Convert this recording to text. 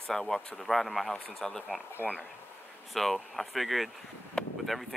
Sidewalk to the right of my house since I live on the corner. So I figured with everything